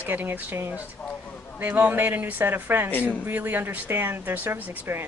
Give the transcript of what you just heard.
Getting exchanged. They've all made a new set of friends who really understand their service experience.